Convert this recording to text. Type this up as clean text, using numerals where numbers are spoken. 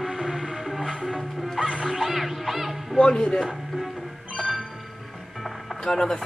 One hit it. Got another.